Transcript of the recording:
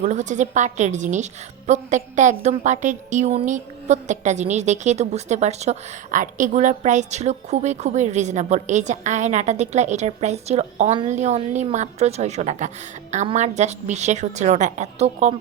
এগুলো হচ্ছে যে পাটের জিনিস, প্রত্যেকটা একদম পাটের ইউনিক প্রত্যেকটা জিনিস দেখেই তো বুঝতে পারছো। আর এগুলার প্রাইস ছিল খুবই খুবই রিজনেবল। এই যে আয়নাটা দেখলা, এটার প্রাইস ছিল অনলি অনলি মাত্র 600 টাকা। আমার জাস্ট বিশ্বাস হচ্ছিল না এত কম।